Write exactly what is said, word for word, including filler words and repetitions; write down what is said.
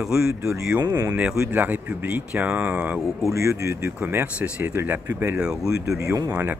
Rue de Lyon, on est rue de la République, hein, au, au lieu du, du commerce, c'est la plus belle rue de Lyon, hein, la